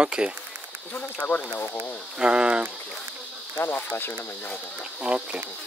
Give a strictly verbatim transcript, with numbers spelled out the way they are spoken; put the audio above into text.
Okay. Nti wonim sɛ agɔde na wɔ hɔ ho. Uh, Okay. Na na waflash me na manya wo number. Okay.